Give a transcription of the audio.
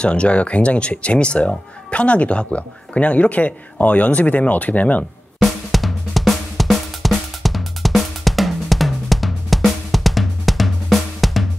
연주하기가 굉장히 재밌어요. 편하기도 하고요. 그냥 이렇게 연습이 되면 어떻게 되냐면.